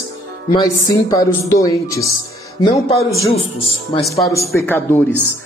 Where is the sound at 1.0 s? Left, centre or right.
Centre.